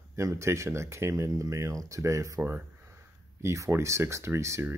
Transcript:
Invitation that came in the mail today for E46 3 Series.